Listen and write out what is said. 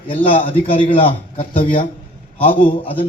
ಎಲ್ಲ ಅಧಿಕಾರಿಗಳ ಕರ್ತವ್ಯ ಹಾಗೂ ಅದನ್ನು.